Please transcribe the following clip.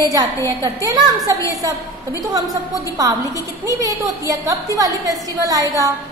जाते हैं, करते हैं ना हम सब ये सब। तभी तो हम सबको दीपावली की कितनी वेट होती है, कब दिवाली फेस्टिवल आएगा।